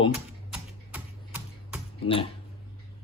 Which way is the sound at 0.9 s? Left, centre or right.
Centre.